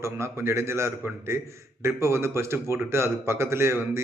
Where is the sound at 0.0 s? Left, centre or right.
Right.